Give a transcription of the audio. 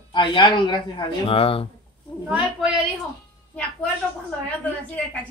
Hallaron, gracias a Dios. Ah. No, el pollo dijo, me acuerdo cuando había decir el cachito.